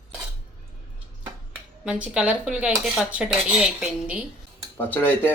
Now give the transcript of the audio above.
మంచి కలర్ఫుల్గా అయితే పచ్చడి రెడీ అయిపోయింది. పచ్చడి అయితే.